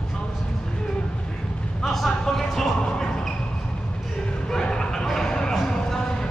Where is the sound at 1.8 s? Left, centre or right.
Centre.